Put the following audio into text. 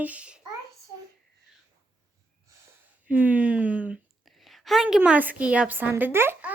Hangi maskeyi yapsan dedi?